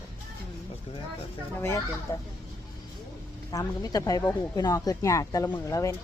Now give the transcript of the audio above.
Vad ska vi äta? Jag vet inte. ตามมันก็มีแต่ไผบ่ฮู้พี่น้องคือยากแต่ละมื้อละเว้น。